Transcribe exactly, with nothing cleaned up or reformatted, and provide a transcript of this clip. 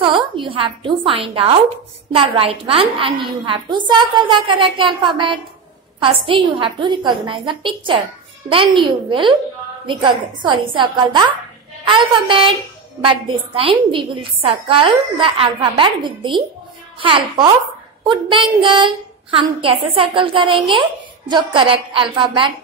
So you have to find out the right one and you have to circle the correct alphabet. First you have to recognize the picture. Then you will recognize, sorry, circle the alphabet. But this time we will circle the alphabet with the help of put bangle. हम कैसे circle करेंगे? जो correct alphabet.